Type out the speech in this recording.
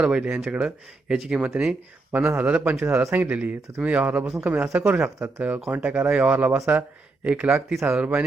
बैल आहे यांच्याकडं. याची किंमत त्यांनी 50,000 ते 25,000 सांगितलेली आहे. तर तुम्ही व्यवहाराला बसून कमी जास्त करू शकता. तर कॉन्टॅक्ट करा, व्यवहारला बसा. 1,30,000 रुपयांनी.